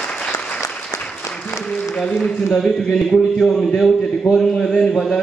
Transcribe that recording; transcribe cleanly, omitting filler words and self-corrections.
Τη μαθήτρια τη Γαλήνη Τσινταβή του Γενικού Λυκείου Αμυνταίου και την κόρη μου Ελένη Βαλιάρη.